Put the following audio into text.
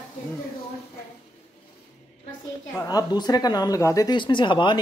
आप दूसरे का नाम लगा देते, इसमें से हवा।